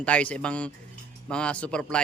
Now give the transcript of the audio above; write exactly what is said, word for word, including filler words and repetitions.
Tayo sa ibang mga super fly.